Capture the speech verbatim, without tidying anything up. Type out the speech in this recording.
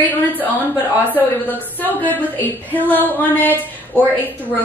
On its own, but also it would look so good with a pillow on it or a throw.